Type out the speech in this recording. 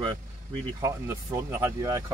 Were really hot in the front and I had the aircon.